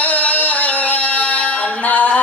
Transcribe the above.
அண்ணா.